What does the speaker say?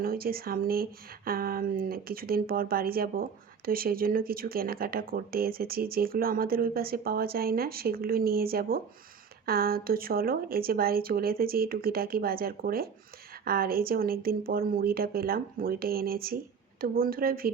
ওই যে সামনে কিছুদিন পর বাড়ি যাব, তো সেই জন্য কিছু কেনাকাটা করতে এসেছি, যেগুলো আমাদের ওই পাশে পাওয়া যায় না সেগুলো নিয়ে যাব। তো চলো, এই যে বাড়ি চলে এসেছি টুকিটাকি বাজার করে। আর এই যে অনেক দিন পর মুড়িটা পেলাম, মুড়িটা এনেছি। তো বন্ধুরা,